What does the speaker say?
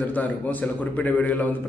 தான் இருக்கும். சில குறிப்பிட்ட வீடுகளில் வந்து.